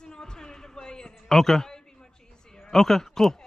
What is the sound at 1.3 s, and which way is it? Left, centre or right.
A man's voice, centre.